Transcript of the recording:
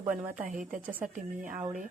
बनवत आहे. त्याच्यासाठी मी आवळे.